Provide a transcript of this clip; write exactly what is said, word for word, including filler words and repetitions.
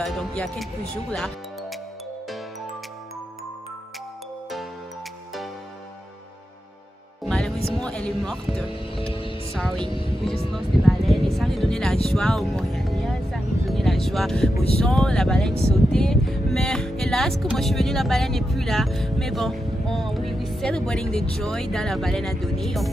Donc il y a quelques jours là. Malheureusement, elle est morte. Sorry, we just lost the baleine et ça a redonné la joie aux Montréaliens, ça a redonné la joie aux gens, la baleine sautait. Mais hélas, comme moi je suis venue, la baleine n'est plus là. Mais bon, on, we, we celebrating the joy that la baleine a donné.